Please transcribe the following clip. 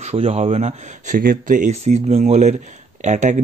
সোজা হবে না। সেক্ষেত্রে এসসি ইস্ট বেঙ্গলের অ্যাটাক।